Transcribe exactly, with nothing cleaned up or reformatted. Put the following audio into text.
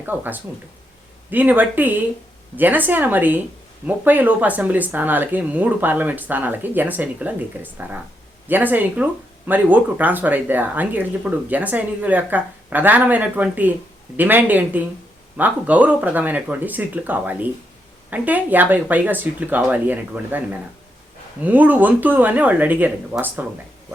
అవకాశం ఉంటుంది. దీన్ని బట్టి జనసేన మరి ముప్పై లోపు అసెంబ్లీ స్థానాలకి, మూడు పార్లమెంట్ స్థానాలకి జన సైనికులు అంగీకరిస్తారా? జన సైనికులు మరి ఓటు ట్రాన్స్ఫర్ అయితే అంగీకరించి, ఇప్పుడు జన సైనికుల యొక్క ప్రధానమైనటువంటి డిమాండ్ ఏంటి? మాకు గౌరవప్రదమైనటువంటి సీట్లు కావాలి, అంటే యాభైకి పైగా సీట్లు కావాలి అనేటువంటి దాని మీద మూడు వంతు అని వాళ్ళు అడిగారండి వాస్తవంగా.